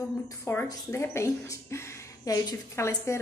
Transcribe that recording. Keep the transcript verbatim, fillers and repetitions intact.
Muito forte, assim, de repente. E aí eu tive que ficar lá esperando.